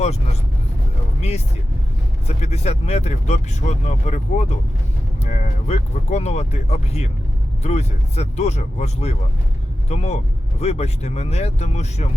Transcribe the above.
Можна ж в місті за 50 метрів до пішохідного переходу виконувати обгін. Друзі, це дуже важливо. Тому вибачте мене, тому що.